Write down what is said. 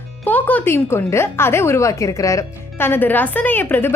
போகோ theme கொண்டு அதை உருவாக்கி இருக்கிறாரு. தனது ரசனையை.